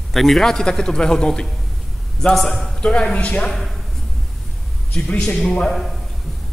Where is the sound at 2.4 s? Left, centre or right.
Centre.